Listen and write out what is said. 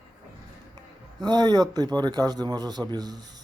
No i od tej pory każdy może sobie